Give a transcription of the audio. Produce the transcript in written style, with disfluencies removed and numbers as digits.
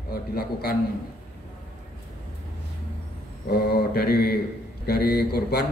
Dilakukan dari korban.